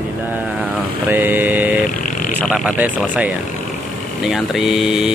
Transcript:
Alhamdulillah trip wisata pantai selesai ya. Ini ngantri.